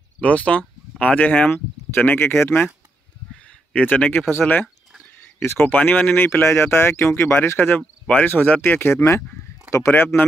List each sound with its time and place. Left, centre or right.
0.2 s speech: centre; by 2.6 s left
3.4 s a sound: left
4.3 s speech: left
5.8 s speech: left
6.2 s speech: left
9.7 s speech: left
9.9 s speech: left